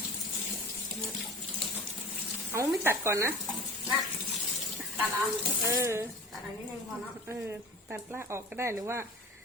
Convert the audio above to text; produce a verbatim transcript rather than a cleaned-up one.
เอาไม่ตัดก่อนนะ นะ ตัดเอา เออ ตัดอันนี้นึงพอเนาะ เออ ตัดรากออกก็ได้หรือว่า